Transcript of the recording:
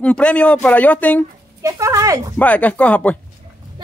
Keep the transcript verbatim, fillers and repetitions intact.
Un premio para Justin. Que escoja él. Vaya, que escoja pues.